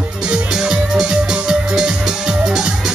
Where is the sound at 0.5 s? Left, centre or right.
Centre.